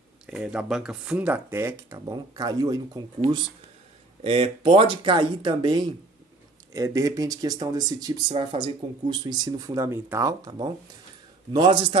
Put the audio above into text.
Da banca Fundatec, tá bom? Caiu aí no concurso. Pode cair também, de repente, questão desse tipo, você vai fazer concurso no ensino fundamental, tá bom? Nós